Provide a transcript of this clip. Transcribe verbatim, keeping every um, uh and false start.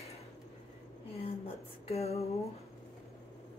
And let's go.